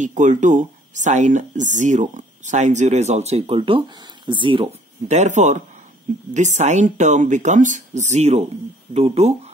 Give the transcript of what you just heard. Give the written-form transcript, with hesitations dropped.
Equal to sine 0. Sine 0 is also equal to 0. Therefore, this sine term becomes 0 due to